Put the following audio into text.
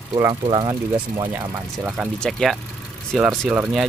Tulang-tulangan juga semuanya aman. Silahkan dicek ya. Sealer-sealernya.